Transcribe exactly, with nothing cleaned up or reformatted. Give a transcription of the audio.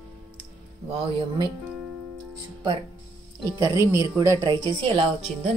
Wow, yummy, super. ఈ curry మీరు కూడా ట్రై చేసి ఎలా వచ్చిందో.